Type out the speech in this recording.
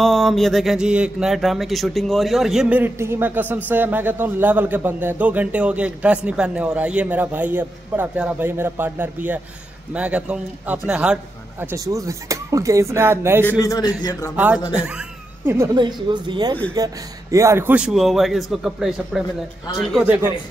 ये देखें जी, एक नए ड्रामे की शूटिंग हो रही है और ये मेरी टीम है, कसम से मैं कहता हूँ लेवल के बंदे हैं। 2 घंटे हो गए एक ड्रेस नहीं पहनने हो रहा है। ये मेरा भाई है, बड़ा प्यारा भाई, मेरा पार्टनर भी है। मैं कहता हूँ अपने हर अच्छा शूज़ भी दिखाऊं कि इसने आज नए शूज़ आज इन्होंने शूज़ दिए हैं, ठीक है। ये आज खुश हुआ हुआ है कि इसको कपड़े शपड़े मिले। इनको देखो।